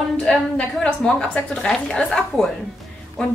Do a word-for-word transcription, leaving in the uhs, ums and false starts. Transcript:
Und ähm, dann können wir das morgen ab sechs Uhr dreißig alles abholen. Und